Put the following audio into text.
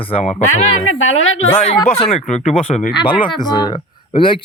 আমার কথা বলে। ভালো লাগলো। যাই বসেন, একটু একটু বসেন, ভালো লাগতেছে।